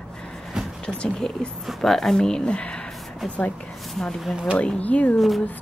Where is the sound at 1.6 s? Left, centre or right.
Centre; by 2.8 s left.